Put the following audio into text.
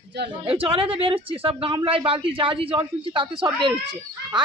এই জলেতে বেরোচ্ছে সব, গামলায় বালতি যা যা জল তুলছি তাতে সব বেরোচ্ছে। আর।